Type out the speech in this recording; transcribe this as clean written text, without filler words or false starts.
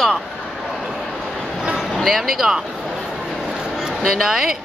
個，你飲呢個，女女。